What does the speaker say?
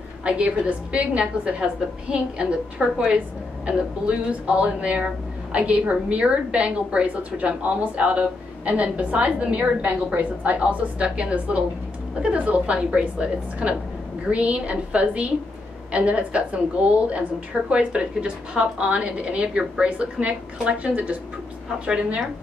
I gave her this big necklace that has the pink and the turquoise and the blues all in there. I gave her mirrored bangle bracelets, which I'm almost out of. And then besides the mirrored bangle bracelets, I also stuck in this little, look at this little funny bracelet. It's kind of green and fuzzy, and then it's got some gold and some turquoise, but it can just pop on into any of your bracelet collections. It just pops right in there.